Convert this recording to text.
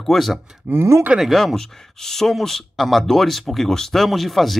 Coisa, nunca negamos, somos amadores porque gostamos de fazer.